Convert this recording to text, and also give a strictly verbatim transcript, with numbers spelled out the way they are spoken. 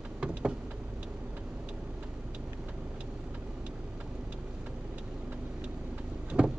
(no speech)